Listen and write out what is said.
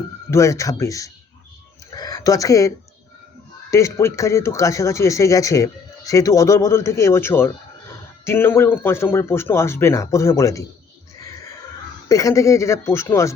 2026। তো আজকের টেস্ট পরীক্ষা যেহেতু কাছাকাছি এসে গেছে, সেহেতু অদল বদল থেকে এবছর 3 নম্বর এবং 5 নম্বরের প্রশ্ন আসবে না, প্রথমে বলে দিই। এখান থেকে যেটা প্রশ্ন আসবে।